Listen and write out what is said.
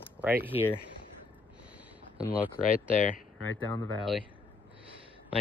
Right here. And look right there, right down the valley. My